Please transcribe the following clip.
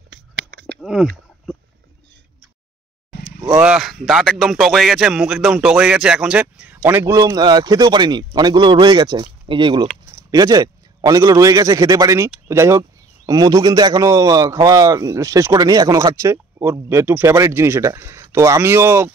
দাঁত একদম টক হয়ে গেছে, মুখ একদম টক হয়ে গেছে। এখন সে অনেকগুলো খেতেও পারিনি, অনেকগুলো রয়ে গেছে, এই যে এগুলো, ঠিক আছে, অনেকগুলো রয়ে গেছে, খেতে পারিনি। তো যাই হোক, মধু কিন্তু এখনও খাওয়া শেষ করেনি, এখনও খাচ্ছে, ওর একটু ফেভারিট জিনিস এটা। তো আমিও।